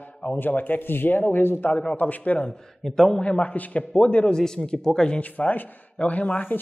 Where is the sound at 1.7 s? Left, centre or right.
Centre.